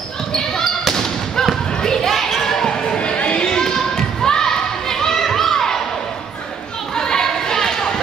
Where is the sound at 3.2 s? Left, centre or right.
Left; by 5.2 s centre.